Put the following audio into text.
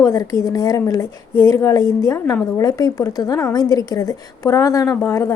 இது நேரமில்லை. எதிர்கால இந்தியா நமது உழைப்பைப் பொறுத்துதான் அமைந்திருக்கிறது. புராதன பாரத.